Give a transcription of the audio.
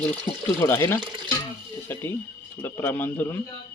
फुगतो थोडा आहे ना, त्यासाठी थोडं प्रमाण धरून.